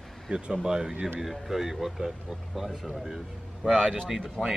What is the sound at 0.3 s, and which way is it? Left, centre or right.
Speech, right.